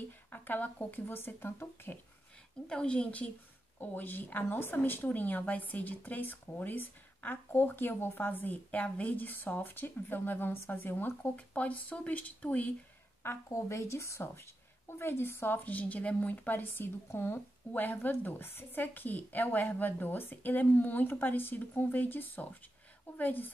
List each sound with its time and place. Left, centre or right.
0.3 s a woman's voice: left
2.7 s a woman's voice: centre
3.8 s a woman's voice: left
13.5 s a woman's voice: left